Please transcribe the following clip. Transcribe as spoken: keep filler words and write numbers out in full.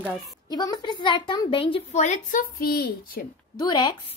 E vamos precisar também de folha de sulfite, durex.